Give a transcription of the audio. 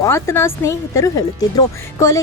ಆತನ ಸ್ನೇಹಿತರು ಹೇಳುತ್ತಿದ್ರು. ಕೊಲೆ.